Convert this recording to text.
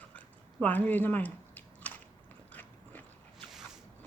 หวานดีหน่อไม้